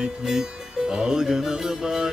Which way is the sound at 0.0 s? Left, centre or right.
Centre.